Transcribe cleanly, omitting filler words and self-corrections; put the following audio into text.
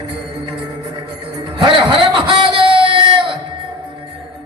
हर हर Mahadev.